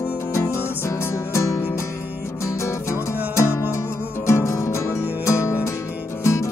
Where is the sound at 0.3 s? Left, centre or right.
Left.